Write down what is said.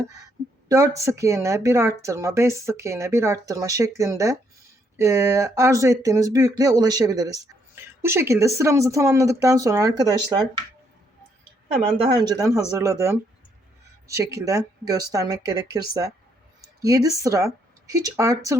4 sık iğne, 1 arttırma, 5 sık iğne, 1 arttırma şeklinde arzu ettiğimiz büyüklüğe ulaşabiliriz. Bu şekilde sıramızı tamamladıktan sonra arkadaşlar hemen daha önceden hazırladığım şekilde göstermek gerekirse 7 sıra hiç artırma.